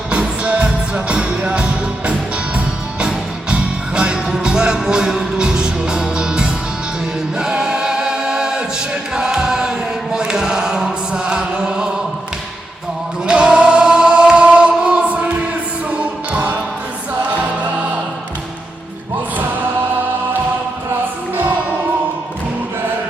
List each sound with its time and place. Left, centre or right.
0.1 s music: right
3.5 s music: centre
7.3 s choir: centre
9.1 s chant: centre
13.2 s choir: centre
16.3 s music: right